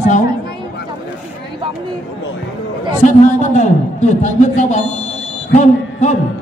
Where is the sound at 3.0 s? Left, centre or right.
Left.